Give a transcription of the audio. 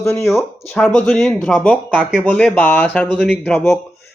সার্বজনীন ধ্রুবক কাকে বলে বা সার্বজনিক ধ্রুবক।